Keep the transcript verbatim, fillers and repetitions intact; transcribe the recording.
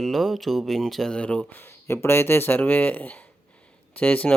చూపించెదరు. ఎప్పుడైతే సర్వే చేసిన.